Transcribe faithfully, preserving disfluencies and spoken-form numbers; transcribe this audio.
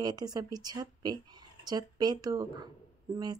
गए थे सभी छत पे छत पे तो मैं।